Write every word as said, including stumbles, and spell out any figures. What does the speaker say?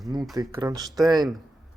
Гнутий кронштейн.